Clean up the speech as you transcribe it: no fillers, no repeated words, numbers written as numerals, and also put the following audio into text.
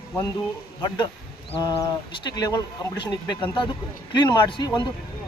ಒಂದು ದೊಡ್ಡ district level competition ಇರಬೇಕಂತ ಅದು ಕ್ಲೀನ್ ಮಾಡಿಸಿ ಒಂದು.